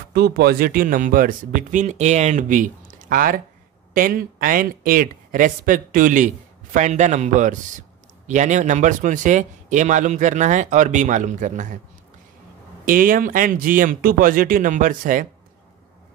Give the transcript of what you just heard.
Two positive numbers between a and b are 10 and 8 respectively, find the numbers. यानी numbers कौन से, ए मालूम करना है और बी मालूम करना है। AM and GM two positive numbers है।